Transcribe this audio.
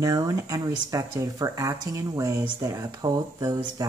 Known and respected for acting in ways that uphold those values.